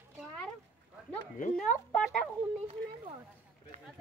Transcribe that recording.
Claro. Não, não bota nesse negócio.